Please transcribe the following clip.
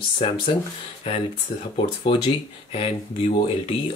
Samsung, and it supports 4G and VoLTE.